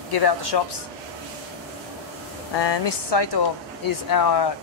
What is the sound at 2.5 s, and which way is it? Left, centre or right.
Speech, left.